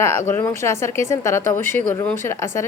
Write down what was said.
গরুর মাংসের আচার খেয়েছেন তারা তো অবশ্যই গরুর মাংসের আচারের।